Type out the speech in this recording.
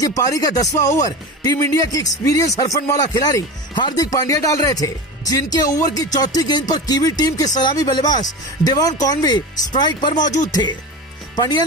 पारी का 10वां over team India की एक्सपीरियंस हरफनमौला खिलाड़ी हार्दिक पांड्या डाल रहे थे, जिनके ओवर की चौथी गेंद पर कीवी टीम के सलामी बल्लेबाज Devon Conway strike पर मौजूद थे। पांड्या।